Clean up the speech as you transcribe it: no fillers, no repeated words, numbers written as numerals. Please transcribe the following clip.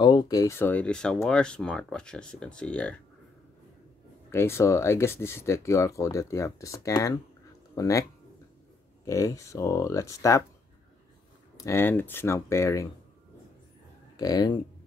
Okay, so it is a Warre smartwatch, as you can see here. Okay, so I guess this is the QR code that you have to scan to connect. Okay, so let's tap, and it's now pairing. Okay,